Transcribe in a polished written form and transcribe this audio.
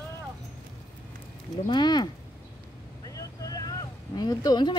Luma. May to unsa.